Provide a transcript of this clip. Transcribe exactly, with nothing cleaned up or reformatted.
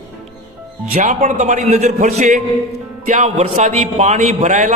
જ્યાં પણ તમારી નજર ફરશે ત્યાં વરસાદી પાણી ભરાયેલા.